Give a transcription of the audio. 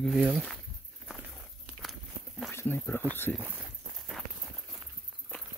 Ver ela. Mostrando aí pra você.